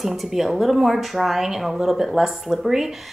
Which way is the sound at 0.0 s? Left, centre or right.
Centre.